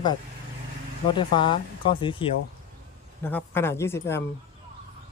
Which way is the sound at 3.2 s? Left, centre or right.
Centre.